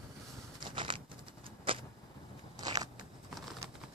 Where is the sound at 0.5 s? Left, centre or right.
Centre.